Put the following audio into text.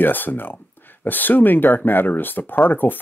Yes and no. Assuming dark matter is the particle